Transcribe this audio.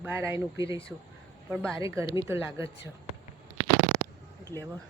બહાર આવીને ઊભી રહીશું, પણ બહારે ગરમી તો લાગે જ છે, એટલે હવે.